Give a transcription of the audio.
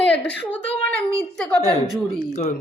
একটা শুধু মানে মিথ্যে কথার ঝুড়ি। তো।